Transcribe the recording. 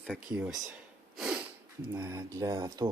Такі ось для того.